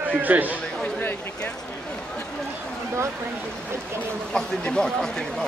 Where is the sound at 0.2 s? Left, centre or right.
Right.